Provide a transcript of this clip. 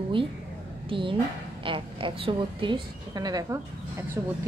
2 3 1, 132। এখানে দেখো 132।